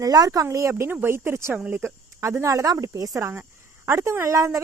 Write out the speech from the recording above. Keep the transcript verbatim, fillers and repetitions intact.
நல்லா இருக்காங்களே அப்படின்னு வைத்தறிச்சு அவங்களுக்கு, அதனால தான் அப்படி பேசுகிறாங்க. அடுத்தவங்க நல்லா இருந்தாவே.